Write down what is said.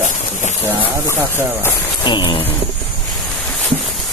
Bekerja harus ada, Pak.